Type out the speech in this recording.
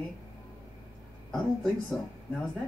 I don't think so. Now, is that